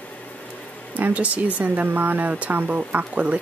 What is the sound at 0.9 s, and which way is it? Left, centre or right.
Speech, right.